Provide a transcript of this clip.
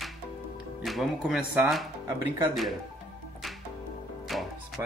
E vamos começar a brincadeira. Ó,